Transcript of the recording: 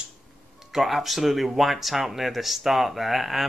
Got absolutely wiped out near the start there.